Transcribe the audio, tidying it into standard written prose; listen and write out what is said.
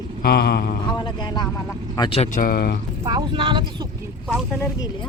हां हां हां भावाला द्यायला आम्हाला. अच्छा अच्छा. पाऊस ना आला तर सुकतील, पाऊस आल्यावर गेले.